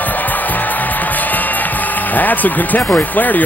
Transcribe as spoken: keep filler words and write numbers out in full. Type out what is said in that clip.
Add some contemporary flair to your